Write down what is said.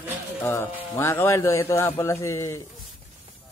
Mga kawaldo, ito nga pala si.